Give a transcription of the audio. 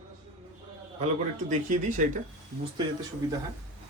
ভালো করে একটু দেখিয়ে দিই, সেইটা বুঝতে যেতে সুবিধা হয়।